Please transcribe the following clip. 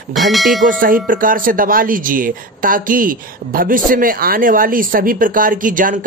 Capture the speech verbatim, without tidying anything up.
घंटी को सही प्रकार से दबा लीजिए ताकि भविष्य में आने वाली सभी प्रकार की जानकारी।